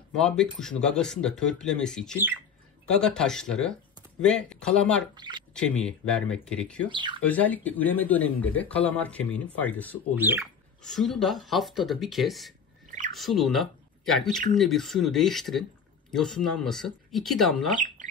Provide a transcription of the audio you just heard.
Muhabbet kuşunu gagasını da törpülemesi için gaga taşları ve kalamar kemiği vermek gerekiyor. Özellikle üreme döneminde de kalamar kemiğinin faydası oluyor. Suyunu da haftada bir kez suluğuna, yani 3 günde bir suyunu değiştirin, yosunlanmasın. 2 damla.